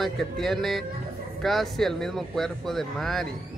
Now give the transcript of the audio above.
Que tiene casi el mismo cuerpo de Mari.